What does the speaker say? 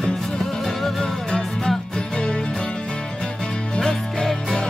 Das macht mir Mut. Es geht mir.